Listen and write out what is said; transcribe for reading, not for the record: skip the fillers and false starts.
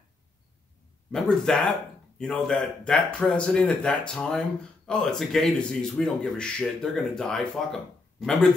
Remember that? You know, that president at that time? Oh, it's a gay disease. We don't give a shit. They're going to die. Fuck them. Remember